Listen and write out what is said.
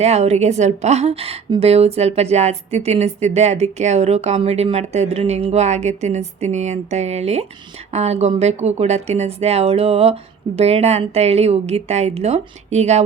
ಅವರಿಗೆ ಸ್ವಲ್ಪ ಬೇವು ಸ್ವಲ್ಪ ಜಾಸ್ತಿ ತಿನ್ನಿಸ್ತಿದ್ದೆ. ಅದಕ್ಕೆ ಅವರು ಕಾಮಿಡಿ ಮಾಡ್ತಾಯಿದ್ರು, ನಿನಗೂ ಹಾಗೆ ತಿನ್ನಿಸ್ತೀನಿ ಅಂತ ಹೇಳಿ. ಗೊಂಬೆಗೂ ಕೂಡ ತಿನ್ನಿಸ್ದೆ. ಅವಳು ಬೇಡ ಅಂತ ಹೇಳಿ ಉಗೀತಾ ಇದ್ಲು. ಈಗ.